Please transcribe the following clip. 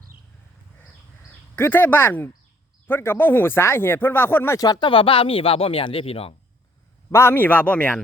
คือไทบ้านเพิ่นก็บ่ฮู้สาเหตุเพิ่นว่าคนมาช็อตแต่ว่าบ้ามีว่าบ่แม่นเด้พี่น้อง บ้ามีว่าบ่แม่น